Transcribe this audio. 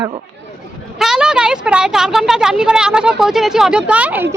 Hello guys, প্রায় 4 ঘন্টা journey করে আমরা সব পৌঁছে গেছি অযোধ্যায়। এই যে।